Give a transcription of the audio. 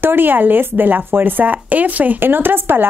Vectoriales de la fuerza F. En otras palabras,